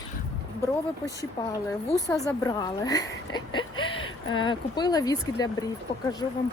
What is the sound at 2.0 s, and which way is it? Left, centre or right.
A woman's voice, centre.